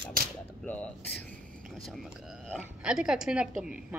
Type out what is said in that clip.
That was about the vlog. Oh my God. I think I cleaned up my.